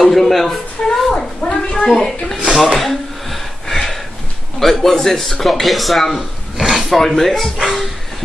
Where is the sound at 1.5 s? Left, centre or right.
Centre.